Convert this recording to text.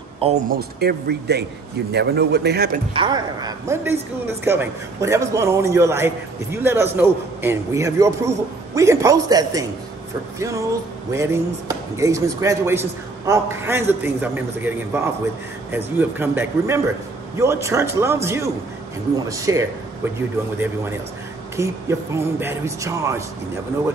Almost every day. You never know what may happen. Monday school is coming. Whatever's going on in your life, if you let us know and we have your approval, we can post that thing for funerals, weddings, engagements, graduations, all kinds of things our members are getting involved with as you have come back. Remember, your church loves you, and we want to share what you're doing with everyone else. Keep your phone batteries charged. You never know what